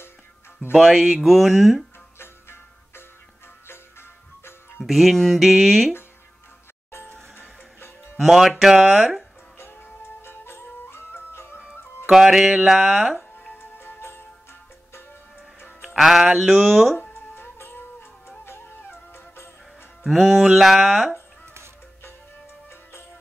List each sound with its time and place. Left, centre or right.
0.7 s speech: centre
4.7 s speech: centre
8.2 s speech: centre
9.6 s music: left
12.1 s speech: centre
13.6 s music: left
16.0 s speech: centre
17.1 s music: left
20.1 s speech: centre